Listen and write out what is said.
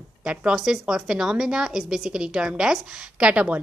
That process or phenomena is basically termed as catabolism.